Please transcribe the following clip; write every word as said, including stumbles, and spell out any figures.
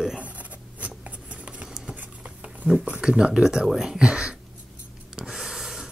Nope, I could not do it that way.